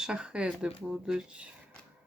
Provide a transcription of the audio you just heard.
Шахеди будуть.